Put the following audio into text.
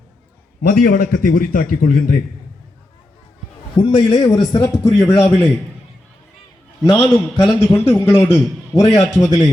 மதிய வணக்கத்தை உரித்தாக்கிக் கொள்கின்றேன். உண்மையிலே ஒரு சிறப்புக்குரிய விழாவிலே நானும் கலந்து கொண்டு உங்களோடு உரையாற்றுவதிலே.